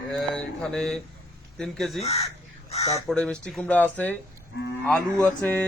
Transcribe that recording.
এখানে 3 কেজি। তারপরে মিষ্টি কুমড়া আছে, আলু আছে।